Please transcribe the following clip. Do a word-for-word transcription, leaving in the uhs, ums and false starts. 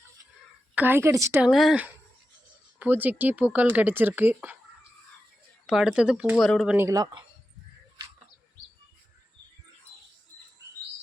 காய் கடிச்சிட்டாங்க. பூஜைக்கு பூக்கள் கிடச்சிருக்கு. இப்போ அடுத்தது பூ அறுவடை பண்ணிக்கலாம்.